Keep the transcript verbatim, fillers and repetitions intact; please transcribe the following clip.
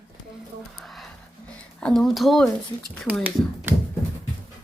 아, 너무 더워요, 솔직히 말해서.